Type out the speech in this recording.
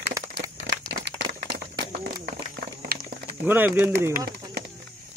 குணா இப்படி வந்துரு.